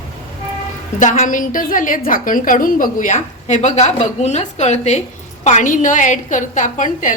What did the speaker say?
10 मिनटं झाली आहेत, झाकण काढून बघूया. हे बघा, बघूनच कळते, पाणी न ॲड करता पण त्याला.